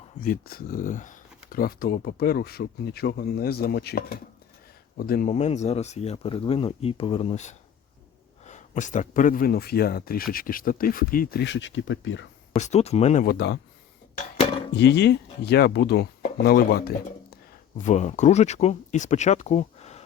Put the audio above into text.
Від крафтового паперу, щоб нічого не замочити. Один момент, зараз я передвину і повернусь. Ось так, передвинув я трішечки штатив і трішечки папір. Ось тут в мене вода. Її я буду наливати в кружечку і спочатку.